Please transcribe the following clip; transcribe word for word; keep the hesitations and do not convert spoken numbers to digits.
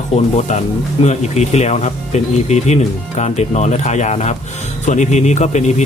โคนโบตันเมื่อ อี พี ที่แล้วนะครับ เป็น อี พี ที่ หนึ่ง การเด็ดหนอนและทายานะครับ ส่วน อี พี นี้ก็เป็น อี พี.